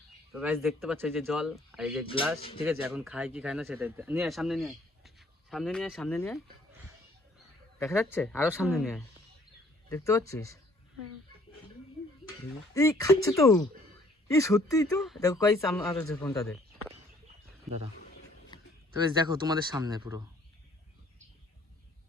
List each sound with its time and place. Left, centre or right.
0.3 s speech: centre
2.4 s speech: centre
2.6 s speech: centre
7.8 s speech: centre
9.9 s speech: centre
12.7 s speech: centre
19.1 s speech: centre